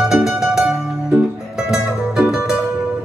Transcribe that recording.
(no speech)